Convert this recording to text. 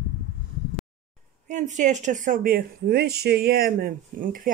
Więc jeszcze sobie wysiejemy kwiaty.